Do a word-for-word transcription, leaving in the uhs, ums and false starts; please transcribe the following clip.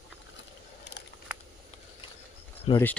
ನೋಡಿ.